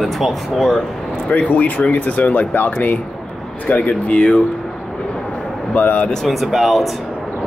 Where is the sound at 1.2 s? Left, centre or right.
Left.